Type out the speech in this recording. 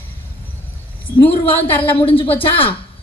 100 ரூபாவும் தரல, முடிஞ்சு போச்சா?